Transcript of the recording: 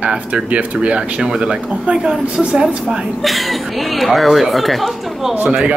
After gift reaction where they're like, oh my god, I'm so satisfied. All right, wait, okay. So comfortable. So now you